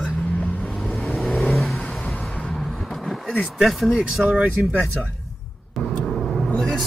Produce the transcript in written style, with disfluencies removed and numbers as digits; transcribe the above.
It is definitely accelerating better. Well, it is.